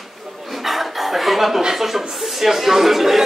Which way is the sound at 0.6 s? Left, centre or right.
Centre.